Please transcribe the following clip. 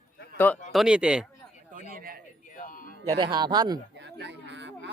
ตัวนี้ติ ตัวนี้เนี่ย อยากได้ 5,000 อยากได้